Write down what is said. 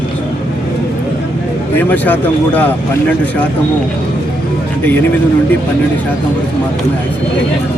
తేమ శాతం కూడా 12%, అంటే 8 నుండి 12% వరకు మాత్రమే యాక్సెప్ట్.